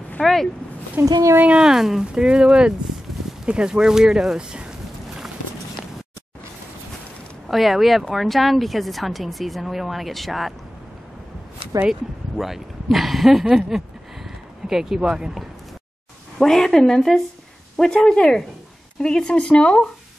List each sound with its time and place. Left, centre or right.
0.2 s a sound: centre
1.0 s speech: right
1.6 s speech: centre
7.4 s speech: centre
11.9 s speech: centre
16.3 s a woman's voice: centre